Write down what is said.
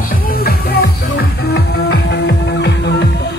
心动的幸福。